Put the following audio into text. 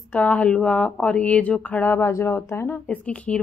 का हलवा और ये जो खड़ा बाजरा होता है ना, इसकी खीर।